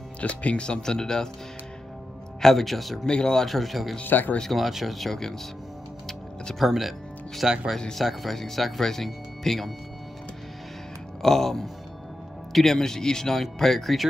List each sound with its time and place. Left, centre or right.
0.2 s speech: left
0.7 s speech: centre
2.4 s speech: centre
3.1 s speech: left
3.4 s speech: centre
4.0 s speech: left
4.5 s speech: centre
6.6 s speech: centre
11.2 s speech: centre